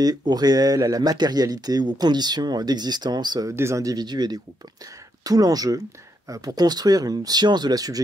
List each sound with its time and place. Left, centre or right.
0.0 s speech: right
3.4 s speech: right
3.9 s speech: right
5.2 s speech: right